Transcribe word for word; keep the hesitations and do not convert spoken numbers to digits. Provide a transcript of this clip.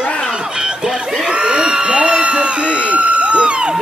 But it is going to be with.